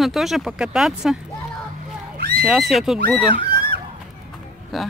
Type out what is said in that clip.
Тоже покататься. Сейчас я тут буду. Так.